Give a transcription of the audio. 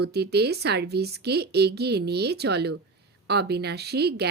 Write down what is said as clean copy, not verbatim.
গতিতে সার্ভিসকে এগিয়ে নিয়ে চলো। অবিনাশী।